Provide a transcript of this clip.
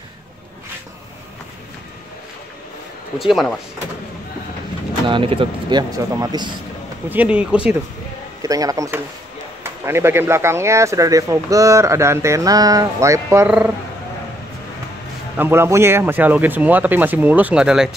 Kuncinya mana, Mas? Nah, ini kita tutup ya, masih otomatis. Kuncinya di kursi tuh. Kita nyalakan mesinnya. Nah, ini bagian belakangnya sudah ada defogger, ada antena, wiper. Lampu-lampunya ya masih halogen semua, tapi masih mulus, nggak ada lecet.